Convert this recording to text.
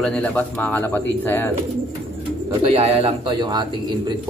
Nilabas mga kalapatids, ayan. So ito yaya lang to yung ating inbreed.